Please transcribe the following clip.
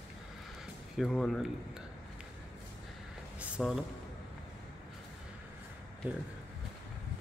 في هون الصالة هيك.